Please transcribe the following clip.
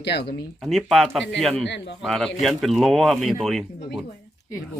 แก้วก็มี อันนี้ปลาตะเพียน ปลาตะเพียนเป็นโลครับนี่ตัวนี้